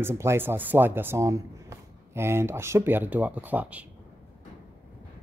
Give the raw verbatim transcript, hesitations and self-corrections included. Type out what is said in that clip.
In place, I slide this on and I should be able to do up the clutch.